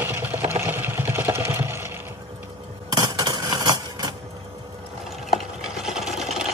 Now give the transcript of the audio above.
(no speech)